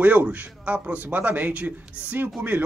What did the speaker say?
Euros, aproximadamente 5 milhões.